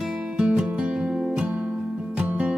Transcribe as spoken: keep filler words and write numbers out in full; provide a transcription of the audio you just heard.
(no speech)